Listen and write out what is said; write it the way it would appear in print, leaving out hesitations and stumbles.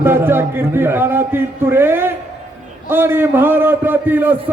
कीर्तिमानातील तुरे आणि महाराष्ट्रातील.